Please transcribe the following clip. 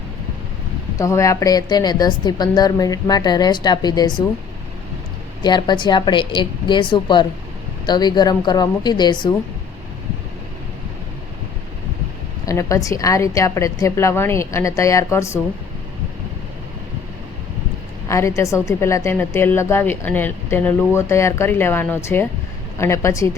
તો હવે આપણે તેને 10થી 15 મિનિટ માટે રેસ્ટ આપી દઈશું. ત્યાર પછી આપણે એક ગેસ ઉપર તવી ગરમ કરવા મૂકી દઈશું અને પછી આ રીતે આપણે થેપલા વણી અને તૈયાર કરશું. આ રીતે સૌથી પહેલાં તેને તેલ લગાવી અને તેનો લુવો તૈયાર કરી લેવાનો છે અને પછી.